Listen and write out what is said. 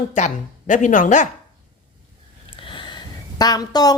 จันทร์เด้อพี่น้องเด้อ ตามต่อ